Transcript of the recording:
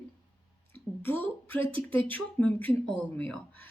Bu pratikte çok mümkün olmuyor.